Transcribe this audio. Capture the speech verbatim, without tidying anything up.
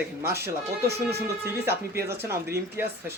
দেখেন মাশাআল্লাহ কত সুন্দর সুন্দর থ্রি পিস আপনি পেয়ে যাচ্ছেন আমাদের ইমতিয়াজ ফ্যাশন।